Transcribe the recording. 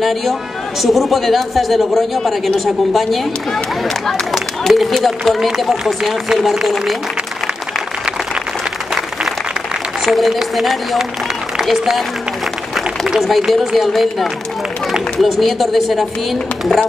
Su grupo de danzas de Logroño para que nos acompañe, dirigido actualmente por José Ángel Bartolomé. Sobre el escenario están los gaiteros de Albelda, los nietos de Serafín, Rafa.